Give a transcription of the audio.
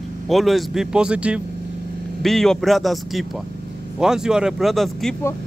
Always be positive. Be your brother's keeper. Once you are a brother's keeper,